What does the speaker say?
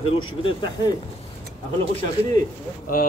الوش كده افتحها، اخلي اخشها كده.